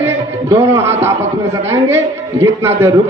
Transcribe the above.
दोनों हाथ आपस में सटाएंगे, जितना देर रुक।